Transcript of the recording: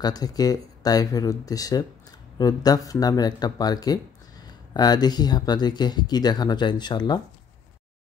থেকে তাইফের উদ্দেশ্যে রুদ্দাফ নামের একটা পার্কে। দেখি আপনাদেরকে কি দেখানো যায় ইনশাল্লাহ।